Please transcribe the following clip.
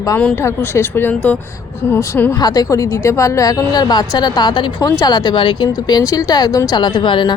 বামুন ঠাকুর শেষ পর্যন্ত হাতে খড়ি দিতে পারলো। এখনকার বাচ্চারা তাড়াতাড়ি ফোন চালাতে পারে, কিন্তু পেন্সিলটা একদম চালাতে পারে না।